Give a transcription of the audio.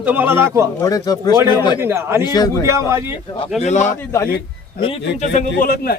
तर मला दाखवा. ओढ्याचा प्रश्नच नाही. ओढ्यामध्ये नाही. आणि विषयच नाही. उद्या माझी जमीन बाधित झाली, मी तुमच्या संग बोलत नाही.